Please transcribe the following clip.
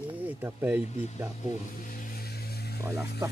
Eita, pé e bico da porra. Olha lá, tá.